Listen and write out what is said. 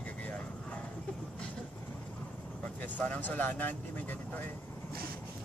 Gagayahin. Pag fiesta ng Solana, hindi may ganito eh.